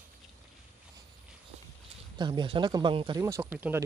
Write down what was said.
Nah, biasanya kembang kari masuk ditunda.